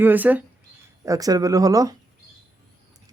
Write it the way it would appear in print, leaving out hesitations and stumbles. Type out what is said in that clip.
হয়েছে? এক্সের ভ্যালু হলো।